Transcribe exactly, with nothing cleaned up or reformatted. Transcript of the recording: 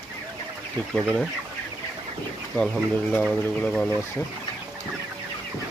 ঠিক মতনে। তো আলহামদুলিল্লাহ আমাদের ওগুলো ভালো আছে।